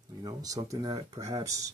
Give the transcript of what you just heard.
Something that perhaps